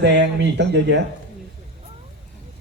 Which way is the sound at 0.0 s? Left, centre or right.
Right.